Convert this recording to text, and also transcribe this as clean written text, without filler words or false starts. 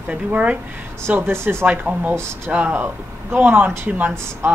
February. So this is like almost going on 2 months.